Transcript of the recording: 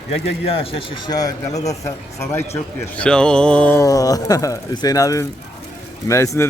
Ya ya ya şa şa şa Galatasaray çok yaşa. Şao. Hüseyin abim Mersin'de.